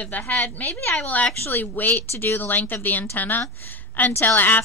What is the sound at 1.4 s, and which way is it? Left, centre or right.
A woman's voice, left.